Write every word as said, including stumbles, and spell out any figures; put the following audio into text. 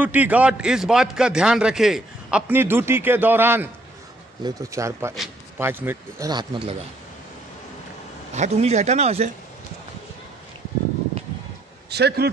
Security guard इस बात का ध्यान रखे अपनी ड्यूटी के दौरान। ले तो चार पाँच पाँच मिनट, अरे हाथ मत लगा, हाथ उंगली हटा ना वैसे। सिक्योरिटी।